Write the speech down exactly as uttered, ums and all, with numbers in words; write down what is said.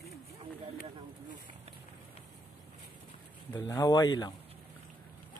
Ang ganda ng view. Dahil Hawaii lang.